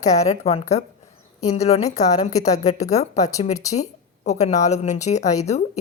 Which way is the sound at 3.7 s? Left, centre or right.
Left.